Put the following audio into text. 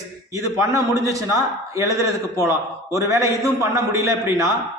இது பண்ண முடிஞ்சிச்சுன்னா எழுதுறதுக்கு போகலாம். ஒருவேளை இதுவும் பண்ண முடியல அப்படின்னா.